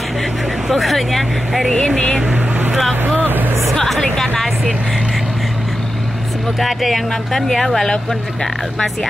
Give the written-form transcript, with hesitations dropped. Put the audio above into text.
Pokoknya hari ini vlogku soal ikan asin. Semoga ada yang nonton ya, walaupun masih.